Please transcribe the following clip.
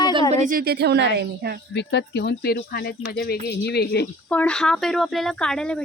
गणपतीच्या इथे ठेवणार आहे मी. हा. विकत घेऊन पेरू खाण्यात मजा वेगळी, ही वेगळी. पण हा पेरू आपल्याला काढायला.